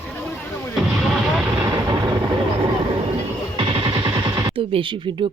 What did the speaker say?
তো বেশি ভিডিও।